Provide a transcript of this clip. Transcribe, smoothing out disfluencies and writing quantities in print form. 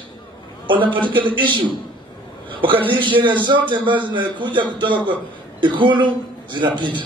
On a particular issue. Wakati hii sheria zote ambazo zinakuja kutoka kwa Ikulu zinapita.